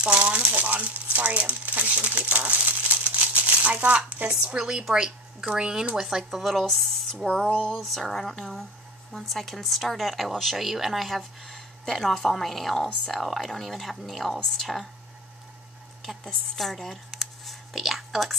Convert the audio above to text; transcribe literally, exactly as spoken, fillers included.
Bomb. Hold on. Sorry, I'm crunching paper. I got this really bright green with like the little swirls, or I don't know. Once I can start it, I will show you. And I have bitten off all my nails, so I don't even have nails to get this started. But yeah, it looks